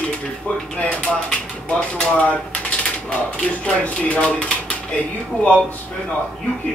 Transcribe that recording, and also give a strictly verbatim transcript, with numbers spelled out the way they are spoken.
If you're putting that muscle on, uh, just trying to stay healthy, and you go out and spend all, you can.